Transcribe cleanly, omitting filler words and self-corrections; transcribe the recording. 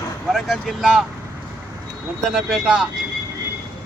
వరంగల్ జిల్లా వర్ధన్నపేట.